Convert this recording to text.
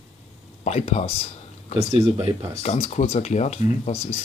Bypass. Das ist dieser Bypass. Ganz kurz erklärt, was ist